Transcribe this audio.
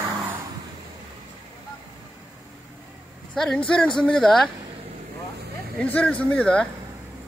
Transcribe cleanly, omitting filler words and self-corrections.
Sir insurance ఉంది కదా? Insurance ఉంది కదా?